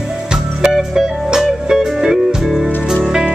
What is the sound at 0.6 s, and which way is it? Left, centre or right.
Music, centre.